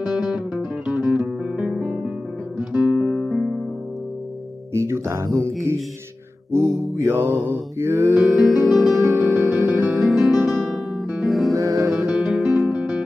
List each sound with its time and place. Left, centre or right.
0.0 s music: centre
1.6 s music: centre
2.7 s music: centre
3.3 s music: centre
4.7 s music: right
7.0 s mantra: right
8.4 s music: centre
8.9 s music: right
9.2 s music: right
9.9 s music: centre
11.5 s music: right
12.1 s music: centre